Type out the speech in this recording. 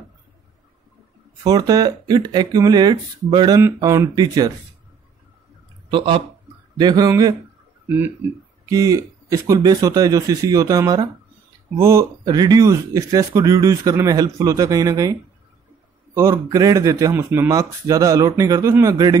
Fourth है it accumulates burden on teachers. तो आप देख रहे होंगे कि स्कूल बेस होता है जो सीसीई होता है हमारा, वो रिड्यूस स्ट्रेस को रिड्यूस करने में हेल्पफुल होता है कहीं ना कहीं, और ग्रेड देते हैं हम उसमें, मार्क्स ज़्यादा अलॉट नहीं करते उसमें, ग्रेडिंग।